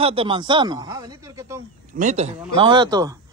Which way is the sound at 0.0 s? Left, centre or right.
Centre.